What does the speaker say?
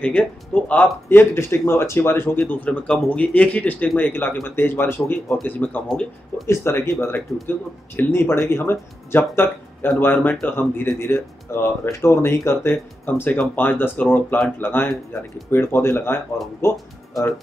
देखेंगे तो आप एक डिस्ट्रिक्ट में अच्छी बारिश होगी, दूसरे में कम होगी, एक ही डिस्ट्रिक्ट में एक इलाके में तेज बारिश होगी और किसी में कम होगी। तो इस तरह की वेदर एक्टिविटी तो झेलनी पड़ेगी हमें जब तक एनवायरनमेंट हम धीरे धीरे रिस्टोर नहीं करते। कम से कम 5-10 करोड़ प्लांट लगाएं, यानी कि पेड़ पौधे लगाएं और उनको।